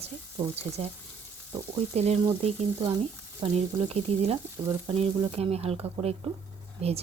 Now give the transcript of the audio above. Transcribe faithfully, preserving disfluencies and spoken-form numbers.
পৌঁছে যায়। তো ওই তেলের মধ্যেই কিন্তু আমি পনিরগুলোকে দিয়ে দিলাম। এবার পনিরগুলোকে আমি হালকা করে একটু ভেজে।